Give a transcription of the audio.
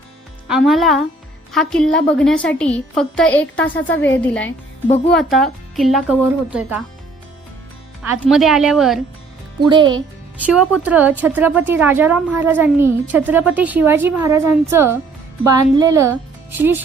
आम्हाला हा किल्ला बघण्यासाठी फक्त एक तासाचा वेळ दिलाय. बघू आता किल्ला कव्हर होतोय का. आतमध्ये आल्यावर पुढे शिवपुत्र छत्रपती राजाराम महाराजांनी छत्रपती शिवाजी महाराजांचं बांधलेलं श्री.